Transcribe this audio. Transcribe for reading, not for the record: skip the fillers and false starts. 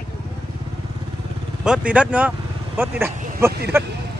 Bớt tí đất nữa, bớt tí đất, bớt tí đất.